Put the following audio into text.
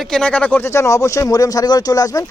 কেনাকাটা করতে চান অবশ্যই মরিয়ম শাড়িঘরে চলে আসবেন।